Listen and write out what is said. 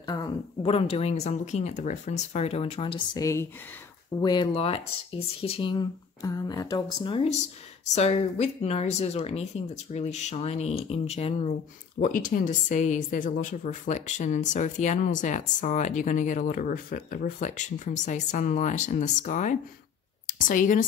What I'm doing is I'm looking at the reference photo and trying to see where light is hitting our dog's nose. So with noses or anything that's really shiny in general, what you tend to see is there's a lot of reflection. And so if the animal's outside, you're going to get a lot of reflection from, say, sunlight and the sky. So you're going to